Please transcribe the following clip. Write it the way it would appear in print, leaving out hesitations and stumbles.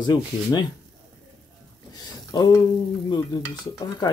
Fazer o quê, né? Oh, meu Deus do céu, tava caindo.